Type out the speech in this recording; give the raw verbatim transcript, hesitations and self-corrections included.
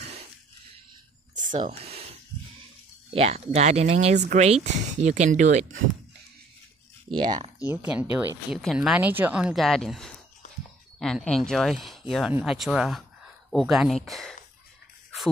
So yeah, gardening is great. You can do it. Yeah, you can do it. You can manage your own garden and enjoy your natural organic food.